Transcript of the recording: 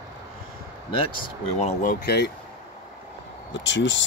Next, we want to locate the two